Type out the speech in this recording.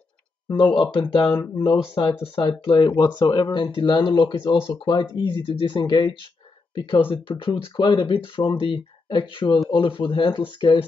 No up and down, no side to side play whatsoever. And the Linerlock is also quite easy to disengage because it protrudes quite a bit from the actual olive wood handle scale.